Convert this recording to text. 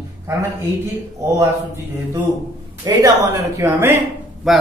କାରଣ ଏଇଠି ଓ ଆସୁଛି ଯେହେତୁ। ଏଇଟା ମନେ ରଖିବା ଆମେ।